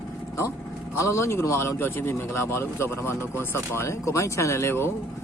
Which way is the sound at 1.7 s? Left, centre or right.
Left.